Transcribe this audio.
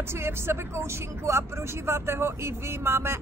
Pracuje v sebekoučinku a prožíváte ho i vy, máme.